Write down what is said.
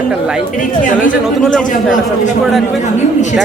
একটা লাইক, চ্যানেলটা নতুন হলে অবশ্যই চ্যানেলটা সাবস্ক্রাইব করে রাখবেন। আমিও মিশে।